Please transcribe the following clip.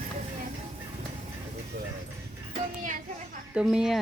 ตัวเมียใช่ไหมคะ ตัวเมีย